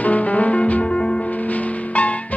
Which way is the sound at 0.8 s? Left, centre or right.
Left.